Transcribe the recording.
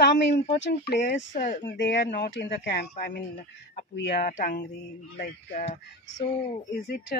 Some important players, they are not in the camp. I mean, Apuia, Tangri, like, so is it